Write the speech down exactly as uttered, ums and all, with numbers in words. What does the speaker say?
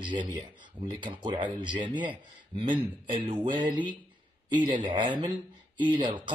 الجميع. وملي كنقول على الجميع، من الوالي إلى العامل إلى.